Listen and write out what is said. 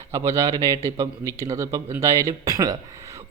അവതാരനായിട്ട് ഇപ്പം നിൽക്കുന്നത്. ഇപ്പം എന്തായാലും.